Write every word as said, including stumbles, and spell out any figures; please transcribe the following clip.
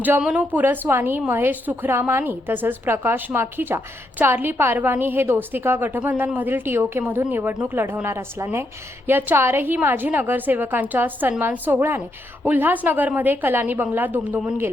जमनू पुरस्वानी, महेश सुखरामानी तसंच प्रकाश माखीजा, चार्ली पारवानी हे दोस्तिका गठबंधनमधील टीओकेमधून निवडणूक लढवणार असल्याने या चारही माजी नगरसेवकांच्या सन्मान सोहळ्याने उल्हासनगरमध्ये कलानी बंगला दुमदुमून गेला.